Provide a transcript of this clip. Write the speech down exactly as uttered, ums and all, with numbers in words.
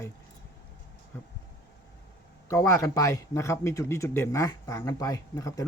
ครับ ก็ว่ากันไปนะครับ มีจุดดีจุดเด่นนะ ต่างกันไปนะครับแต่